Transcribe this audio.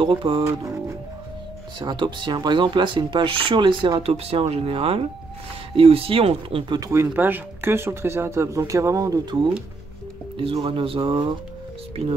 Sauropodes ou cératopsiens. Par exemple, là, c'est une page sur les cératopsiens en général. Et aussi, on peut trouver une page que sur le tricératops. Donc, il y a vraiment de tout. Les ouranosaures,